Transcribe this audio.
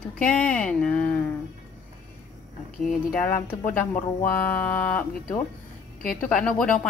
Tu kan. Ha. Okey, di dalam tu pun dah meruap gitu. Okey, tu Kak Noh buh daun.